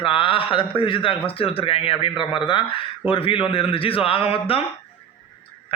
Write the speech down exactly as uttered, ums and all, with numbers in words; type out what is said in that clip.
அதை போய் விசித்ராக்கு ஃபஸ்ட்டு வச்சுருக்காங்க அப்படின்ற மாதிரி தான் ஒரு ஃபீல் வந்து இருந்துச்சு. ஸோ ஆக மொத்தம்.